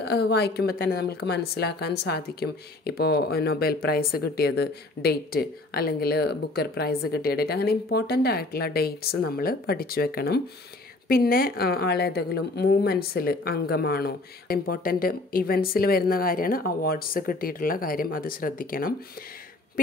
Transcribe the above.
വായിക്കുമ്പോൾ തന്നെ നമ്മൾക്ക് മനസ്സിലാക്കാൻ സാധിക്കും. ഇപ്പോൾ നൊബേൽ പ്രൈസ് കിട്ടിയത് ഡേറ്റ്, അല്ലെങ്കിൽ ബുക്കർ പ്രൈസ് കിട്ടിയ ഡേറ്റ്, അങ്ങനെ ഇമ്പോർട്ടന്റ് ആയിട്ടുള്ള ഡേറ്റ്സ് നമ്മൾ പഠിച്ചു വെക്കണം. പിന്നെ ആളേതെങ്കിലും മൂവ്മെൻറ്റ്സിൽ അംഗമാണോ, ഇമ്പോർട്ടൻറ്റ് ഇവൻറ്റ്സിൽ വരുന്ന കാര്യമാണ് അവാർഡ്സ് കിട്ടിയിട്ടുള്ള കാര്യം, അത് ശ്രദ്ധിക്കണം.